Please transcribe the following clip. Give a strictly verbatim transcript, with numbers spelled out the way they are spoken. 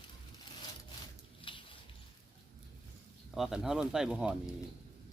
เพราะว่าคันเฮาล่นไฟบ่ฮ้อนนี่